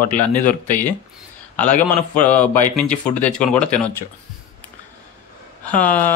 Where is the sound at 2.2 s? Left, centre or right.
Centre.